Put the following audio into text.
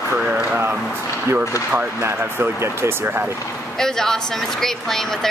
Career, you were a big part in that. How do you feel to get Casey or Hattie? It was awesome. It's great playing with her.